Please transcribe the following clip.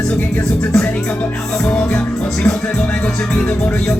속엔 계속 될 테니까 forever. 무언가 얻지 못해도 날 거친 믿음으로.